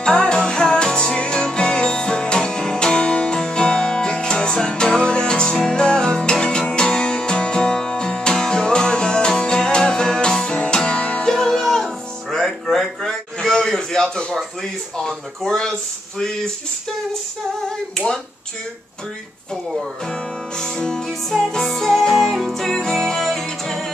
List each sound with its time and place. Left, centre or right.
0.0 s music: centre
11.2 s music: centre
17.6 s finger snapping: centre
19.8 s music: centre